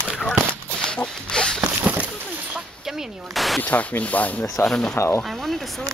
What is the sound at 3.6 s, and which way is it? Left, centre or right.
Speech, left.